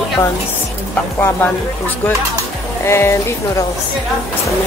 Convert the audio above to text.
Buns, bakwa bun is good, and beef noodles.